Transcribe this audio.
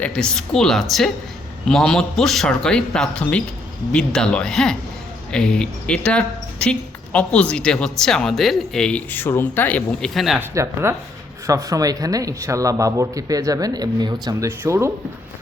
একটি স্কুল আছে, মোহাম্মদপুর সরকারি প্রাথমিক বিদ্যালয়। হ্যাঁ, এটার ঠিক অপোজিটে হচ্ছে আমাদের এই শোরুমটা এবং এখানে আসলে আপনারা সবসময় এখানে ইনশাল্লাহ বাবরকে পেয়ে যাবেন। এবং এই হচ্ছে আমাদের শোরুম।